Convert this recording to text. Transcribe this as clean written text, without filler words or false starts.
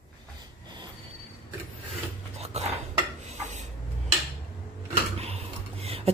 Так.